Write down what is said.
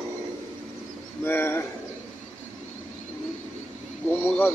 मैं गुम।